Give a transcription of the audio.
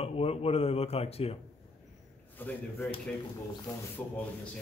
What do they look like to you? I think they're very capable of throwing the football against